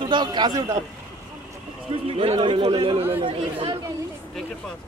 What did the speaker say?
उठाओ, कहाँ से उठाओ? ले लो ले लो ले लो ले लो ले लो।